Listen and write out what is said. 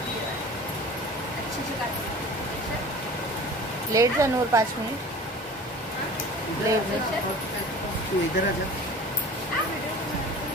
अच्छे से काट। लेट जा नूर, 5 मिनट लेट जा। तू इधर आ जा।